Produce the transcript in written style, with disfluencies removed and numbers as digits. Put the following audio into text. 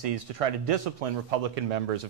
To try to discipline Republican members of